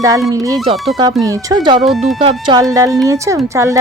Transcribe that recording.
ডাল মিলিয়ে যত কাপ নিয়েছো, ধরো 2 কাপ চাল ডাল নিয়েছো, চাল।